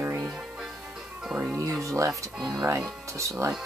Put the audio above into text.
Or use left and right to select.